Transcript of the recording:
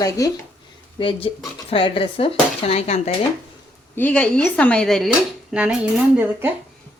ಆಗಿ veg fried rice ಚೆನ್ನಾಗಿ ಕಾಣ್ತಾ ಇದೆ. ಈಗ ಈ ಸಮಯದಲ್ಲಿ ನಾನು ಇನ್ನೊಂದು ಇದಕ್ಕೆ.